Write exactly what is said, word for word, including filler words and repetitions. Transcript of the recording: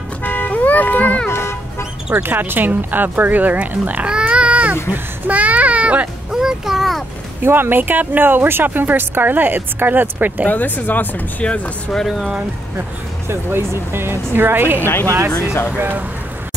Look up. We're catching a burglar in the act. Mom, Mom, What? Look up. You want makeup? No, we're shopping for Scarlett. It's Scarlett's birthday. Bro, this is awesome. She has a sweater on. She has lazy pants. Right? Like ninety degrees out here.